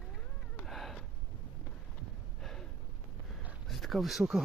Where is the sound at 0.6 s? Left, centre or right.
Centre.